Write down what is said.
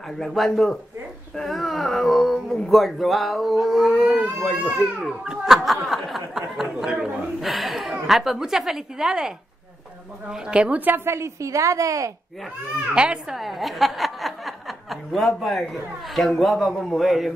¿Hasta cuándo? Un cuarto siglo. Ah, pues muchas felicidades. Que muchas felicidades. Gracias. Eso es. Y guapa, tan guapa como eres.